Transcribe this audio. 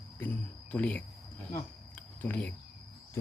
เป็นตัวเลข เนาะ ตัวเลข